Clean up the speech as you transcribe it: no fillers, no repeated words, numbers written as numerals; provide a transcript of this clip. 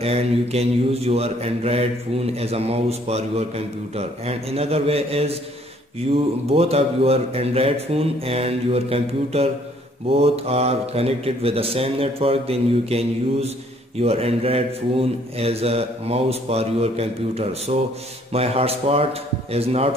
And you can use your Android phone as a mouse for your computer. And another way is you both of your Android phone and your computer both are connected with the same network, then you can use your Android phone as a mouse for your computer. So my hotspot is not